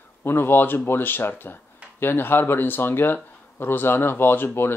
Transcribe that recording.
Uni vojib bo'lish sharti. Ya'ni har bir insonga ro'zani vojib bo'lish.